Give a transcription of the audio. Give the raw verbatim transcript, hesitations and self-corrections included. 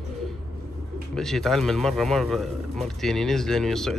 بس يتعلم مرة مرة مرتين ينزلن ويصعد.